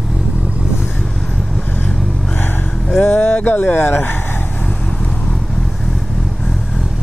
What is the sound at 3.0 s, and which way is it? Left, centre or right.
Speech, left.